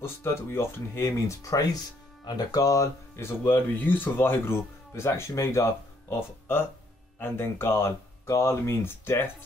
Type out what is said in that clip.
Ustat we often hear means praise, and Akal is a word we use for Vaheguru, but it's actually made up of a and then Kal. Kal means death.